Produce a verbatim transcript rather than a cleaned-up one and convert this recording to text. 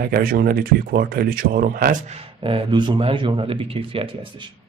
اگر ژورنالی توی quartile چهارم هست، لزوما ژورنال بیکیفیتی هستش.